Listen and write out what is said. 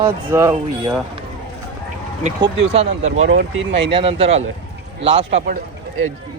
जाऊया. मी खूप दिवसानंतर, बरोबर 3 महिन्यानंतर आलोय. लास्ट आपण.